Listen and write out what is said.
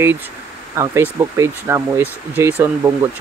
Ang Facebook page namo is Jason Bongo.